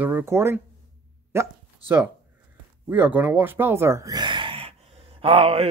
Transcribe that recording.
The recording? Yep. So, we are going to watch Bowser.